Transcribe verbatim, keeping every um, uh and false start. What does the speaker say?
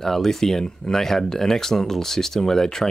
uh, Lithion, and they had an excellent little system where they train.